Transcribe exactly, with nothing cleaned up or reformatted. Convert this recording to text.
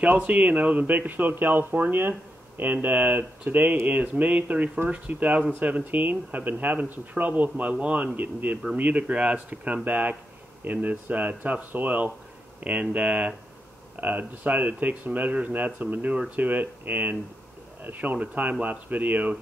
Kelsey, and I live in Bakersfield, California, and uh, today is May thirty-first, two thousand seventeen. I've been having some trouble with my lawn getting the Bermuda grass to come back in this uh, tough soil, and uh, uh, decided to take some measures and add some manure to it, and uh, showing a time-lapse video.